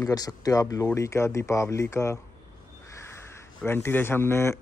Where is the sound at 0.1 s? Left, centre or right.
Left.